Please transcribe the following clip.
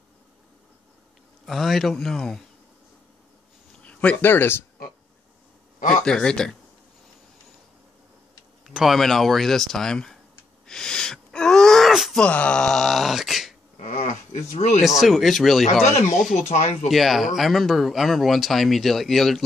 I don't know. Wait, there it is. Right there, right there. Probably might not work this time. Fuck. It's really hard. It's really hard. I've done it multiple times before. Yeah, I remember one time you did like the other.